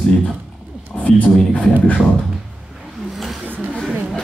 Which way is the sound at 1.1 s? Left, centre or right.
Left.